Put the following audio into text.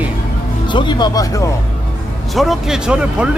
저기 봐봐요. 저렇게 저를 벌레.